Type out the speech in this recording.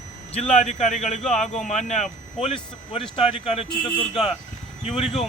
ಜಿಲ್ಲಾಧಿಕಾರಿಗಳಿಗೂ ಹಾಗೂ ಮಾನ್ಯ ಪೊಲೀಸ್ ವರಿಷ್ಠಾಧಿಕಾರಿ ಚಿತ್ರದುರ್ಗ ಇವರಿಗೂ.